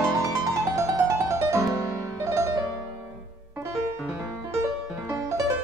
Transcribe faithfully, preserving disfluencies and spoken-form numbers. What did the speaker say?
(no speech)